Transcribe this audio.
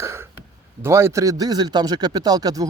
2,3 дизель, там же капіталка двигуна.